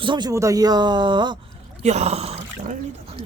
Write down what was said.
35다. 이야. 이야, 난리다.